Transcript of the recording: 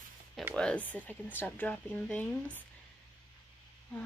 It was, if I can stop dropping things.